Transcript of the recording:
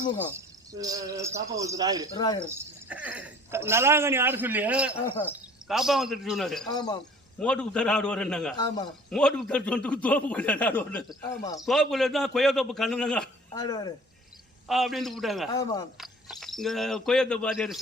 காப்பா வந்து ராயர். ராயர். நலாங்கனி ஆட சொல்லி காப்பா வந்துட்டு சொன்னாரு. ஆமாம். மோட்டு குத்தாரு ஆடுவாருன்னாங்க. ஆமா. மோட்டு குத்தாரு சொன்னதுக்கு தோப்பு கொள்ளையார் ஆடுவாரு. ஆமா. தோப்பு கொள்ளையார் தான் கொய்யா தோப்பு கண்ணுங்க ஆடுவாரு அப்படின்னு போட்டாங்க. ஆமா. இங்க கொய்யா தோப்பு வாத்தியார்.